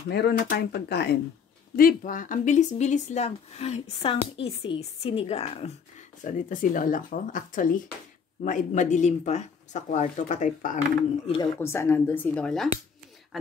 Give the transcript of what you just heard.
Meron na tayong pagkain. Di ba? Ang bilis-bilis lang. Isang easy sinigang. So, dito si Lola ko. Actually, madilim pa sa kwarto. Patay pa ang ilaw kung saan nandun si Lola.